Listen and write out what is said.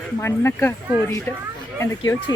മണ്ണൊക്കെ കോരിയിട്ട് എന്തൊക്കെയോ.